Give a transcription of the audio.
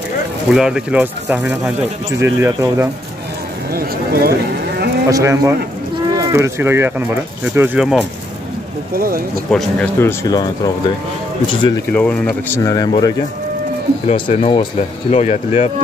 Bularni kilosi taxminan qancha? 350 atrofidan. Oshig'i ham bor. 400 kiloga yaqin bor. Yo, 400 kilo bormi? Bo'lib qolishi mumkin. 400 kilo atrofida. 350 kilo unaqa kichkinalari ham bor ekan. Kilosi novvoslar kiloga aytilyapti.